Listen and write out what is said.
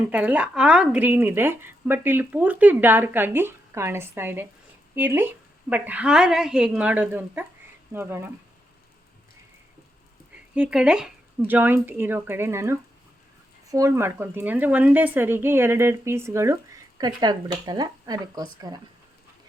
ಅಂತಾರಲ್ಲ, ಆ ಗ್ರೀನ್ ಇದೆ. ಬಟ್ ಇಲ್ಲಿ ಪೂರ್ತಿ ಡಾರ್ಕ್ ಆಗಿ ಕಾಣಿಸ್ತಾ ಇದೆ. ಇರಲಿ, ಬಟ್ ಹಾರ ಹೇಗೆ ಮಾಡೋದು ಅಂತ ನೋಡೋಣ. ಈ ಕಡೆ ಜಾಯಿಂಟ್ ಇರೋ ಕಡೆ ನಾನು ಫೋಲ್ಡ್ ಮಾಡ್ಕೊತೀನಿ. ಅಂದರೆ ಒಂದೇ ಸರಿಗೆ ಎರಡೆರಡು ಪೀಸ್ಗಳು ಕಟ್ಟಾಗ್ಬಿಡುತ್ತಲ್ಲ, ಅದಕ್ಕೋಸ್ಕರ.